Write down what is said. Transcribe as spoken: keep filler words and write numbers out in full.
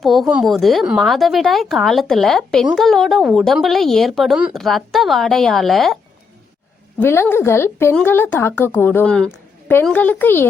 போகும்போது மாதவிடாய் காலத்துல பெண்களோட உடம்புல ஏற்படும் இரத்த வாடையால விலங்குகள் பெண்களை தாக்கக்கூடும். பெண்களுக்கு.